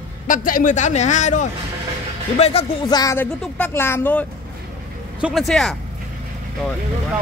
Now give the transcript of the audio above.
Đặc chạy 1802 thôi. Thì bây các cụ già thì cứ túc tắc làm thôi. Xúc lên xe à? Rồi.